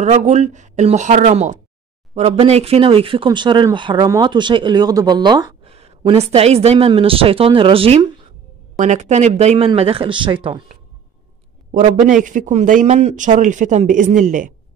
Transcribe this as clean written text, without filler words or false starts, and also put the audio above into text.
الرجل المحرمات. وربنا يكفينا ويكفيكم شر المحرمات وشيء اللي يغضب الله، ونستعيذ دايما من الشيطان الرجيم، ونجتنب دايما مداخل الشيطان، وربنا يكفيكم دايما شر الفتن بإذن الله.